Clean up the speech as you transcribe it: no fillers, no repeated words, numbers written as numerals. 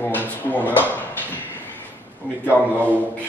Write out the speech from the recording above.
Från Skåne. Och mitt gamla åk.